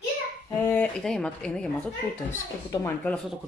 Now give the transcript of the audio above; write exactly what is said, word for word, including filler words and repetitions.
Ε, ήταν γεμάτο, είναι γεμάτο κούτες και κουτομάνι και όλο αυτό το.